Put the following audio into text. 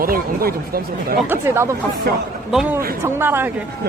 엉덩이 좀 부담스럽다. 어, 그치. 나도 봤어. 너무 적나라하게.